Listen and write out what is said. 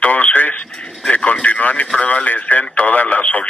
Entonces, continúan y prevalecen todas las